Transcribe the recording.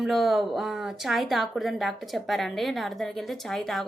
చాయ్ తాగకూడదని doctor చెప్పారండి. Doctor దగ్గరికి వెళ్తే చాయ్ తాగ.